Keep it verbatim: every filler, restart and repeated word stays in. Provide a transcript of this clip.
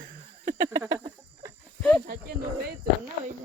Chả trên nó bé chỗ nào.